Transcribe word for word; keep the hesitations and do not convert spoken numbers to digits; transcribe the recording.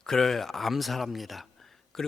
그를 암살합니다.